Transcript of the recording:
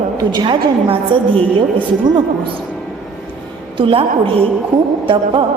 तुझ्या जन्माचं ध्येय विसरू नकोस. तुला पुढे खूप तप.